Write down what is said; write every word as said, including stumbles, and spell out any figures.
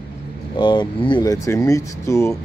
uh, let's say mid to